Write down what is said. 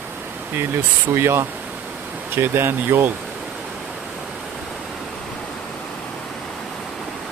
İlisuya gedən yol.